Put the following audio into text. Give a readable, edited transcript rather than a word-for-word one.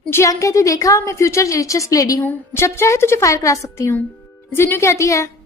Jiang कहती देखा मैं future richest lady हूँ, जब चाहे तुझे फायर करा सकती हूँ। जिन्यू कहती है।